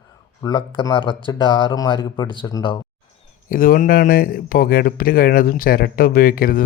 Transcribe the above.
ഉള്ളൊക്കെ നിറച്ച് ഡാറുമാതിരി പിടിച്ചിട്ടുണ്ടാവും. ഇതുകൊണ്ടാണ് പുകയടുപ്പിൽ കഴിയുന്നതും ചിരട്ട ഉപയോഗിക്കരുത്.